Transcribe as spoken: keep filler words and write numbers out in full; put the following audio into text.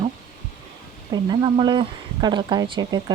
പിന്നെ നമ്മൾ കടൽ കാഴ്ചയൊക്കെ.